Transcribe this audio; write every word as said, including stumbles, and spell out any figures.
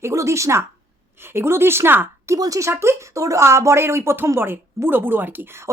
এগুলো দিস না, এগুলো দিস না। কি বলছিস আর তুই? তোর বরের, ওই প্রথম বরের, বুড়ো বুড়ো আর কি।